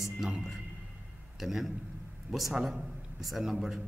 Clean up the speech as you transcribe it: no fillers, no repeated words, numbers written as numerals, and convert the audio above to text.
Number. تمام، بص على مسألة number.